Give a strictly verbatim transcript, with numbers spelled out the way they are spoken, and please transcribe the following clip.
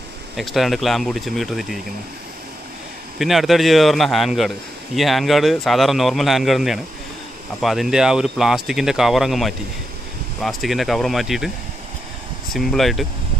Extra രണ്ട് clamp പിടിച്ച് metre തെറ്റിയിരിക്കുന്നു. പിന്നെ അടുത്തായിട്ട് ചെയ്ത് പറഞ്ഞാൽ ഹാൻഡ് ഗാർഡ്. ഈ ഹാൻഡ് ഗാർഡ് സാധാരണ normal hand guard തന്നെയാണ്. അപ്പോൾ അതിന്റെ ആ ഒരു പ്ലാസ്റ്റിക്കിന്റെ കവറങ്ങ് മാറ്റി, പ്ലാസ്റ്റിക്കിന്റെ കവർ മാറ്റിയിട്ട് സിമ്പിളായിട്ട്.